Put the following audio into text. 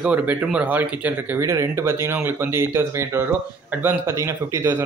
ஒரு பெட்ரூம், ஒரு hall, kitchen இருக்க வீடு. ரெண்ட் பார்த்தீங்கன்னா உங்களுக்கு வந்து 8500 வரும். அட்வான்ஸ் பார்த்தீங்கன்னா 50,000.